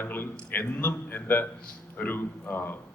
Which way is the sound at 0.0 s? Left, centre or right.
Left.